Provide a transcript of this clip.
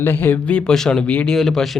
നല്ല ഹെവി പശുവാണ്. വീഡിയോയിൽ പശു.